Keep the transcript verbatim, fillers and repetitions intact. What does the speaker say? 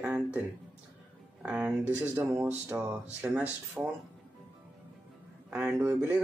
And thin. And this is the most uh, slimmest phone. And do you believe